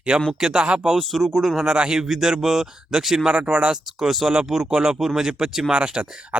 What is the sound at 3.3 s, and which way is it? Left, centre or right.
Speech, right.